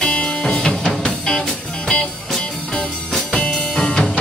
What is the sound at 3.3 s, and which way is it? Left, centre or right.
Music, left.